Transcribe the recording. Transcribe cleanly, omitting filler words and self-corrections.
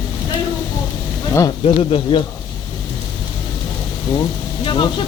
Дай руку. А, да-да-да, я. О, Я вам вже.